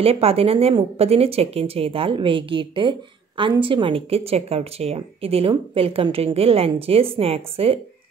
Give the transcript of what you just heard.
11:30-ന് check in ചെയ്താൽ വൈകിട്ട് 5 മണിക്ക് ചെക്ക് ഔട്ട് ചെയ്യാം. ഇതിലും welcome drink, lunch, snacks.